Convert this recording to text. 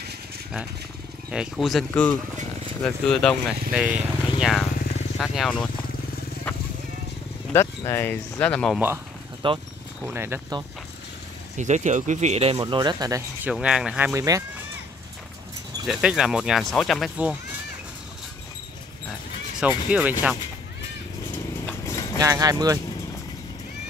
Đấy. Đây, khu dân cư đông này, đây cái nhà sát nhau luôn. Đất này rất là màu mỡ, tốt, khu này đất tốt. Thì giới thiệu với quý vị đây một lô đất ở đây, chiều ngang là 20 m, diện tích là 1.600 m². Đấy, sâu tiếp ở bên trong, ngang 20.